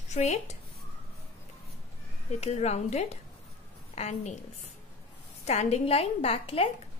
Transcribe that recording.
Straight, little rounded, and nails. Standing line, back leg.